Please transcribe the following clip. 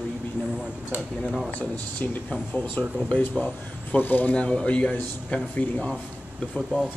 You beat number one Kentucky, and then all of a sudden it seemed to come full circle. Baseball, football. Now, are you guys kind of feeding off the football team?